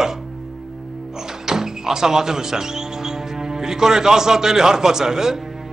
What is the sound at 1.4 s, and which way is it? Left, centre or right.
A man's voice, centre.